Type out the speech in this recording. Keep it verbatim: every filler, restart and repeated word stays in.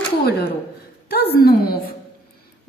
Кольору. Та знов.